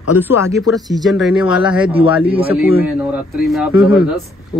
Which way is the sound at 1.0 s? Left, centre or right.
Centre.